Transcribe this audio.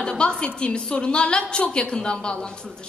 Bahsettiğimiz sorunlarla çok yakından bağlantılıdır.